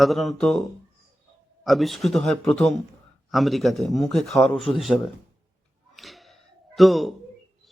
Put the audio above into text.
সাধারণত আবিষ্কৃত হয় প্রথম আমেরিকাতে মুখে খাওয়ার ওষুধ হিসাবে। তো।